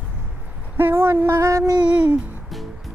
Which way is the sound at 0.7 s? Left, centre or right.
Right.